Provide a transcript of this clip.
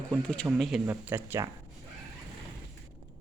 คุณผู้ชมไม่เห็นแบบจะๆ